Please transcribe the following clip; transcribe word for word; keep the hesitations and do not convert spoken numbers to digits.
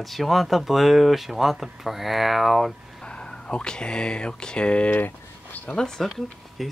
She want the blue, she want the brown. Okay, okay. Stella's so confusing.